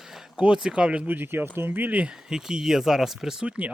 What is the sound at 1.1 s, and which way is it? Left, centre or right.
Speech, right.